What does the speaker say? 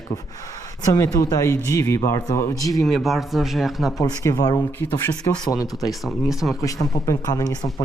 Co mnie tutaj dziwi bardzo, dziwi mnie bardzo, że jak na polskie warunki, to wszystkie osłony tutaj są i nie są jakoś tam popękane, nie są.